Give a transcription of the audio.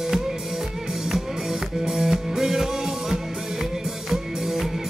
Bring it on, my baby.